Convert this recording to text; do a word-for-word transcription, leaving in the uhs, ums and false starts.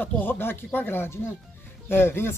Trator rodar aqui com a grade, né? É, vinha.